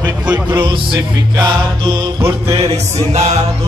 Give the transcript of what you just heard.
Foi crucificado por ter ensinado.